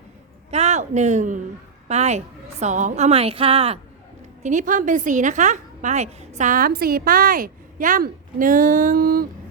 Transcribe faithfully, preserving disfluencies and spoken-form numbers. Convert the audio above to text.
เก้า หนึ่ง ไป สอง เอาใหม่ค่ะ ทีนี้เพิ่มเป็น สี่ นะคะ ไป สาม สี่ ไป ย่ำหนึ่ง